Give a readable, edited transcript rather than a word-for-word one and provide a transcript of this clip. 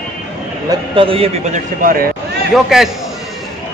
लगता तो ये भी बजट से बाहर है। यो कैश।